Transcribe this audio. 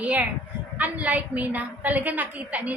Unlike me na talaga nakita.